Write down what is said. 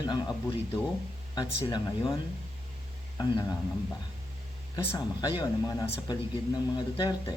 Ang aburido at sila ngayon ang nangangamba. Kasama kayo ng mga nasa paligid ng mga Duterte.